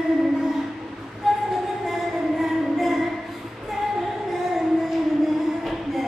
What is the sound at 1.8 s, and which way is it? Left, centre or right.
Music, centre.